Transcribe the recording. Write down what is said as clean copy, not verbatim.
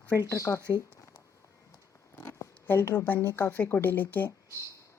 Filter coffee. ಎಲ್ಲರೂ ಬನ್ನಿ coffee ಕುಡಿಲಿಕ್ಕೆ.